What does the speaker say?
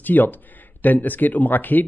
Denn es geht um Raketen.